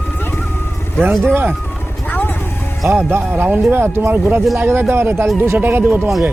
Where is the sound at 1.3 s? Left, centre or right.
Right.